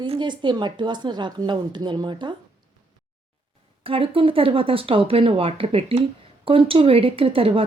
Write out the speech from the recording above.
Clean చేస్తే మట్టి వాసన రాకుండా ఉంటుందన్నమాట. కడుక్కున్న తర్వాత స్టవ్ పైన వాటర్ పెట్టి కొంచెం వేడెక్కిన తర్వాత.